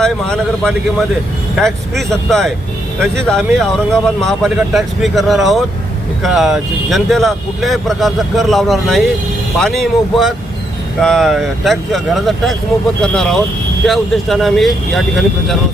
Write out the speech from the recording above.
आहे, महानगरपालिकेमध्ये tax free सत्ता आहे, तशीच आम्ही औरंगाबाद महापालिका टॅक्स फ्री करणार आहोत. जनतेला कुठल्याही प्रकारचा कर लावणार नाही. पाणी मोफत, टॅक्स, घराचा टॅक्स मोफत करणार आहोत. त्या उद्दिष्टाने आम्ही या ठिकाणी प्रचार.